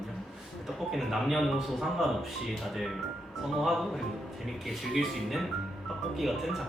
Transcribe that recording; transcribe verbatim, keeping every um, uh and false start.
떡볶이는 남녀노소 상관없이 다들 선호하고 그리고 재밌게 즐길 수 있는 떡볶이 같은 작품.